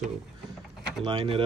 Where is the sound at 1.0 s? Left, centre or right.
Centre.